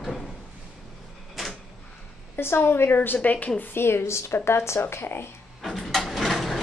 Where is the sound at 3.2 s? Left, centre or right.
Left.